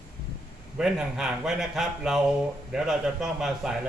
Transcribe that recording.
เว้นห่างๆไว้นะครับ เดี๋ยวเราจะต้องมาใส่